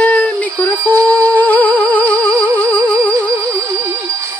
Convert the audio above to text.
Mi corazón.